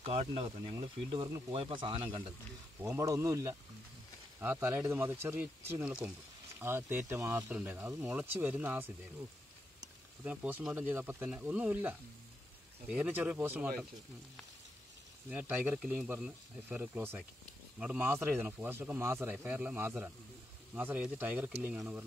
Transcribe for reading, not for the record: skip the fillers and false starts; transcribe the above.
കാട്ടിന്റെ അകത്താണ് ഞങ്ങൾ ഫീൽഡ് വർക്കിന് പോയപ്പോൾ സാധനം കണ്ടത്. പോകുമ്പോൾ അവിടെ ഒന്നുമില്ല. ആ തലയുടെ മാത്രം ചെറിയ ഇച്ചിരി നീളക്കൊമ്പ്, ആ തേറ്റ മാത്രം ഉണ്ടായിരുന്നു. അത് മുളച്ച് വരുന്ന ആ സ്ഥിതിയായിരുന്നു. അപ്പോൾ ഞാൻ പോസ്റ്റ്മോർട്ടം ചെയ്തപ്പോൾ തന്നെ ഒന്നുമില്ല, പേരിന് ചെറിയ പോസ്റ്റ്മോർട്ടം. ഞാൻ ടൈഗർ കില്ലിങ് പറഞ്ഞ് FIR close ആക്കി. അങ്ങോട്ട് മാസർ എഴുതണം, ഫോറസ്റ്റൊക്കെ മാസർ, FIR മാസറാണ്. മാസർ എഴുതി ടൈഗർ കില്ലിംഗ് ആണ് പറഞ്ഞ്.